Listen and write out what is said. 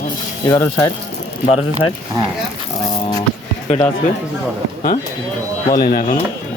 1160, 1260। হ্যাঁ। এটা আজকে হ্যাঁ বলেন এখনো।